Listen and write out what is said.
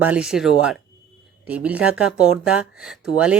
বালিশের রোয়ার, টেবিল ঢাকা পর্দা, তোয়ালে।